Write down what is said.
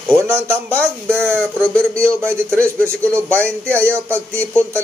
Unang tambag, Proverbio 23, versikulo 20, ayaw pagtipon.